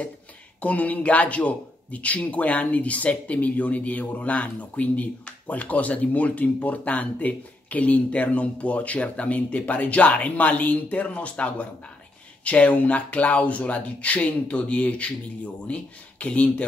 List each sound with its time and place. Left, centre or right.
0.6 s speech: left